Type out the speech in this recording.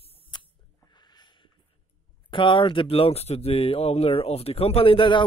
Car that belongs to the owner of the company that I